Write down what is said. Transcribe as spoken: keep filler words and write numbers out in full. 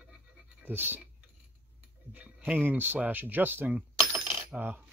This hanging slash adjusting uh,